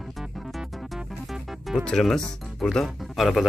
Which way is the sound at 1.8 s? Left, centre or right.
Centre.